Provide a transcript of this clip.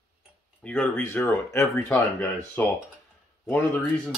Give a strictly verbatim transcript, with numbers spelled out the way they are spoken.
You gotta re-zero it every time, guys. So one of the reasons